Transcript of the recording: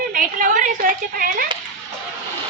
Light लावली रे सूरजच्या पायाला.